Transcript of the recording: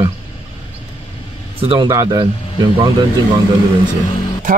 自动大灯、远光灯、近光灯这边切。它。